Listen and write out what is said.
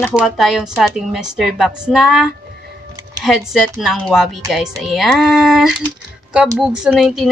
Nakuha tayo sa ating mystery box na headset ng Huawei, guys. Ayan. Kabugso na yung